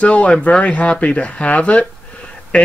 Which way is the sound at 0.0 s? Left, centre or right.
Left.